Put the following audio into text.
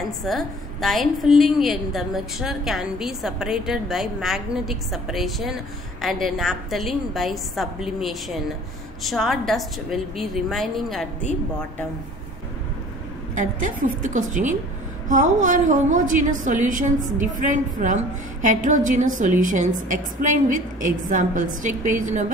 Answer. The iron filling in the mixture can be separated by magnetic separation and naphthalene by sublimation. Short dust will be remaining at the bottom. At the fifth question, how are homogeneous solutions different from heterogeneous solutions? Explain with examples. Check page number